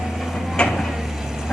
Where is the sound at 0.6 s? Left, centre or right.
Centre.